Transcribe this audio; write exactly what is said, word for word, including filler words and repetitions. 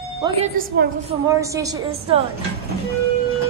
We'll get this one for more station is done.